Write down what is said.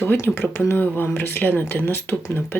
Сьогодні пропоную вам розглянути наступне.